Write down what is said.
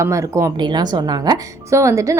இருக்கும் அப்படிலாம் சொன்னாங்க. ஸோ வந்துட்டு.